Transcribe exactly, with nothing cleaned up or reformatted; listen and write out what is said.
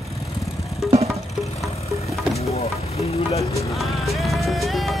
Wɔ. N la.